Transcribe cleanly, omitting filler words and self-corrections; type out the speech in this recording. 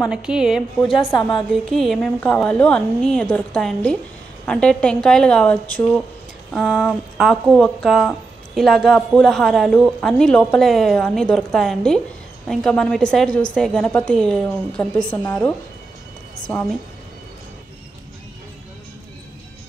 మనకి పూజా సామాగ్రికి ఏమేమి కావాలో అన్నీ దొరుకుతాయండి. అంటే టెంకాయలు కావచ్చు, ఆకు ఒక్క, ఇలాగా పూలహారాలు అన్నీ లోపలే అన్నీ దొరుకుతాయండి. ఇంకా మనం ఇటు సైడ్ చూస్తే గణపతి కనిపిస్తున్నారు స్వామి.